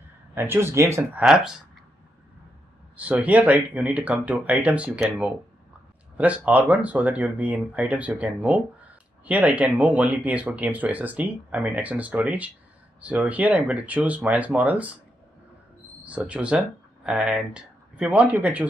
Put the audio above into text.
and choose games and apps. So here, right, you need to come to items you can move. Press R1 so that you'll be in items you can move. Here I can move only PS4 games to SSD, I mean extended storage. So here I'm going to choose Miles Morales. So chosen, and if you want you can choose